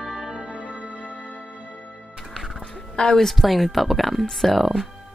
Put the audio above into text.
I was playing with bubblegum, so.